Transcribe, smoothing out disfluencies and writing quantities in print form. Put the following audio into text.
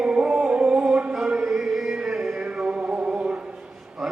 તરી રે લોલ.